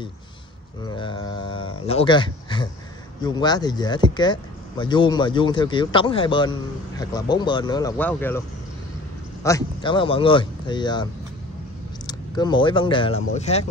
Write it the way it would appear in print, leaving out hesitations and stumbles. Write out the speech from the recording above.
Là ok. Vuông quá thì dễ thiết kế, mà vuông theo kiểu trống hai bên hoặc là bốn bên nữa là quá ok luôn. Thôi, cảm ơn mọi người. Thì cứ mỗi vấn đề là mỗi khác.